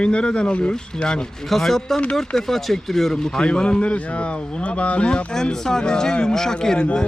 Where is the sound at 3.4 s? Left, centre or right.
Left.